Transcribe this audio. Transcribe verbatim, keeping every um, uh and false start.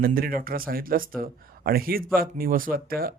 नंदिनी डॉक्टरला सांगितलं असतं आणि हीच बातमी वसुआत्या.